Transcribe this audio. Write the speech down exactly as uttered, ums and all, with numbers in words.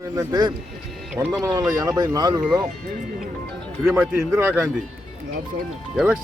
ఏంటంటే పంతొమ్మిది వందల ఎనభై నాలుగులో శ్రీమతి ఇందిరాగాంధీ ఎలక్షన్.